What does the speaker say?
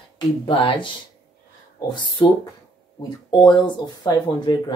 A batch of soap with oils of 500 grams.